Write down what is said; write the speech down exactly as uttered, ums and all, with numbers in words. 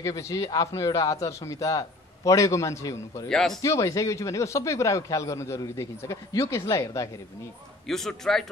पछि आफ्नो एउटा आचार संहिता पढेको मान्छे हुनु पर्यो। Yes. त्यो भइसकेपछि भनेको सबै कुराको ख्याल गर्नु जरुरी देखिन्छ क्या, यो केसलाई हेर्दाखेरि पनि। You should try to.